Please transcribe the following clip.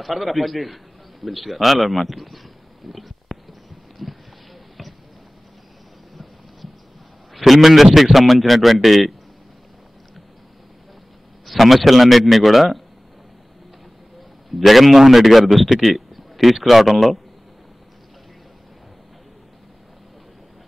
Further పనిచేయండి minister గారు. అలా మాట్లాడు. ఫిల్మ్ ఇండస్ట్రీకి సంబంధించినటువంటి సమస్యలన్నింటినీ కూడా జగన్మోహన్ రెడ్డి గారి దృష్టికి తీసుకురావడంలో.